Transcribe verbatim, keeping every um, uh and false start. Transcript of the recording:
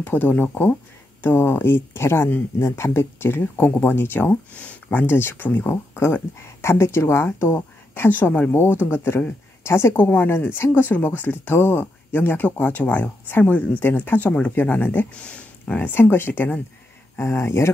포도 넣고 또 이 계란은 단백질 공급원이죠. 완전 식품이고 그 단백질과 또 탄수화물 모든 것들을 자색 고구마는 생것으로 먹었을 때 더 영양 효과가 좋아요. 삶을 때는 탄수화물로 변하는데 생것일 때는 여러.